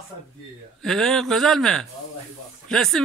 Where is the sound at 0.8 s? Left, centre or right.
Centre.